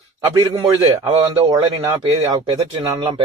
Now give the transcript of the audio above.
அப்படி இருக்கும்பொழுது அவ வந்து உளறினா பெதற்றினான்லாம்.